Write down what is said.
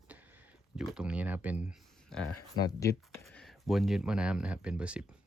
อยู่ตรงนี้นะครับเป็น น็อตยึด บนยึดหม้อน้ำนะครับ เป็นเบอร์10